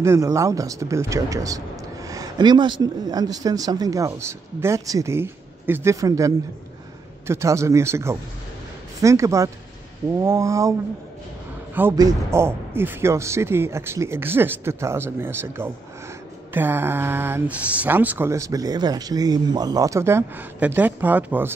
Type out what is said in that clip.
Didn't allow us to build churches. And you must understand something else. That city is different than 2,000 years ago. Think about wow, how big, or if your city actually exists 2,000 years ago. Then some scholars believe, and actually a lot of them, that that part was